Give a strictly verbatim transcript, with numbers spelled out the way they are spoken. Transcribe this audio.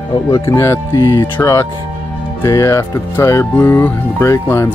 Out looking at the truck day after the tire blew and the brake lines.